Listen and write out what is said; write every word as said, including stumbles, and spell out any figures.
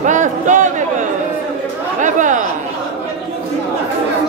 Passou, negão! Vai, vai!